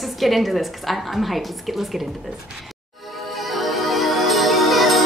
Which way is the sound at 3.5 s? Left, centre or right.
Centre.